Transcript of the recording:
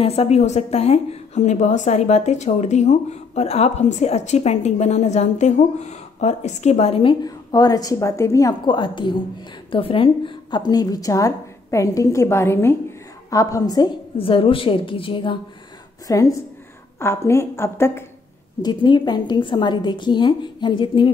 ऐसा भी हो सकता है हमने बहुत सारी बातें छोड़ दी हों और आप हमसे अच्छी पेंटिंग बनाना जानते हो और इसके बारे में और अच्छी बातें भी आपको आती हों। तो फ्रेंड, अपने विचार पेंटिंग के बारे में आप हमसे ज़रूर शेयर कीजिएगा। फ्रेंड्स, आपने अब तक जितनी भी पेंटिंग्स हमारी देखी हैं, यानी जितनी भी।